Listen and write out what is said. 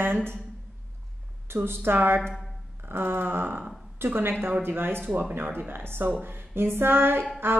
To start to connect our device, to open our device. So inside